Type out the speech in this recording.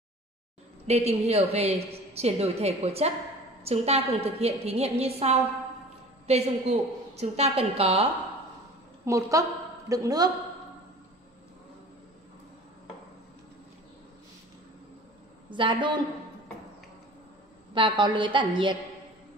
Để tìm hiểu về chuyển đổi thể của chất, chúng ta cùng thực hiện thí nghiệm như sau. Về dụng cụ, chúng ta cần có một cốc đựng nước, giá đun và có lưới tản nhiệt.